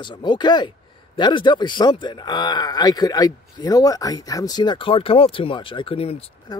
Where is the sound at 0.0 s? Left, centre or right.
Centre.